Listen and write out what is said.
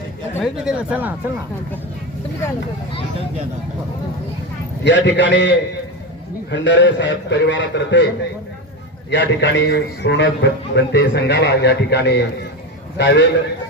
चला चला. या ठिकाणी खंडारे साहेब परिवारातर्फे या ठिकाणी पूर्ण भंते संघाला या ठिकाणी टावेल.